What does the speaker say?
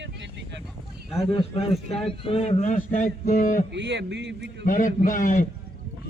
Rajeshbhai strike પર, નો strike પર ભરતભાઈ.